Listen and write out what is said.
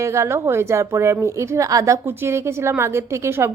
গেল। হয়ে যাওয়ার পরে আমি এখানে আদা কুচিয়ে রেখেছিলাম আগের থেকে, সব।